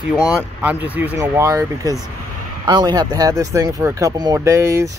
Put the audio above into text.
You want. I'm just using a wire because I only have to have this thing for a couple more days.